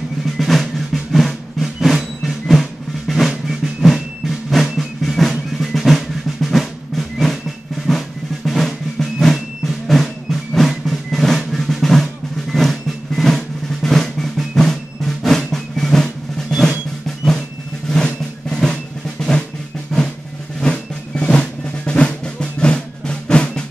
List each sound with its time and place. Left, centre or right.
0.4 s drum: centre
8.5 s drum: centre
9.2 s music: centre
13.8 s drum: centre
17.8 s drum: centre
20.6 s drum: centre